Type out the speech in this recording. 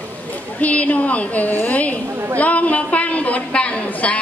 พี่น้องเอ๋ยลองมาฟังบทบันสา